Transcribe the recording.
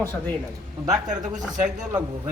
সমস্যা দেই না। ডাক্তারে তো কইছে চেক দেওয়া লাগবো।